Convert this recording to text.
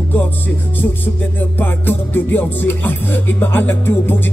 무겁지 추측되는 발걸음 두렵지. 이마 알락두 봉지.